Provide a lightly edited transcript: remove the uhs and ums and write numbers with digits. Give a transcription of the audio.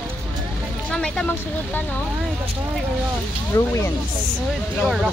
Mamay ta magsulod ta, no? Ruins.